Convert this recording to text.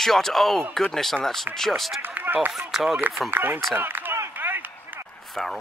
Shot, oh goodness, and that's just off target from Poynton. Farrell.